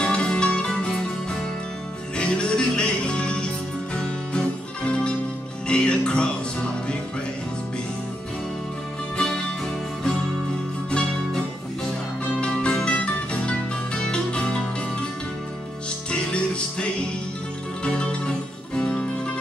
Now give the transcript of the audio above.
Lay, lady, lay, lay across my big brass bed. Stay, little stay.